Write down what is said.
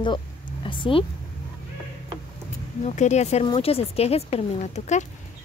Así. No quería hacer muchos esquejes, pero me va a tocar.